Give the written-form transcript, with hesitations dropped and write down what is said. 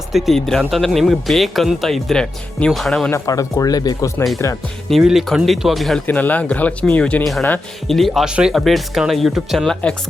ಸ್ಥಿತಿ ಇದ್ದರೆ, ಅಂತಂದರೆ ನಿಮಗೆ ಬೇಕಂತ ಇದ್ದರೆ ನೀವು ಹಣವನ್ನು ಪಡೆದುಕೊಳ್ಳೇಬೇಕು ಸ್ನೇಹಿತರೆ. ನೀವು ಇಲ್ಲಿ ಖಂಡಿತವಾಗ್ಲೂ ಹೇಳ್ತೀನಲ್ಲ, ಗೃಹಲಕ್ಷ್ಮಿ ಯೋಜನೆ ಹಣ ಇಲ್ಲಿ Ashray updates Kannada YouTube channel X.